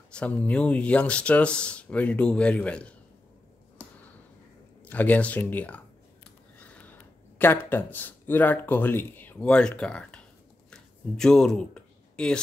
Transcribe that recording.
Some new youngsters will do very well against India. Captains: Virat Kohli, wild card. Joe Root, ace.